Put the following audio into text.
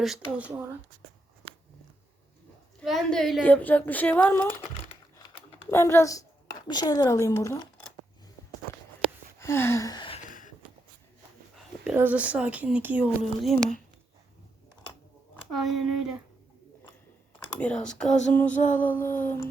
Yarıştan sonra. Ben de öyle. Yapacak bir şey var mı? Ben biraz bir şeyler alayım buradan. Biraz da sakinlik iyi oluyor, değil mi? Aynen öyle. Biraz gazımızı alalım.